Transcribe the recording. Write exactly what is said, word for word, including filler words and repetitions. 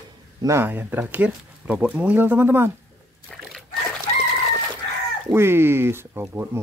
Nah, yang terakhir robot mungil teman-teman. Wih, robot.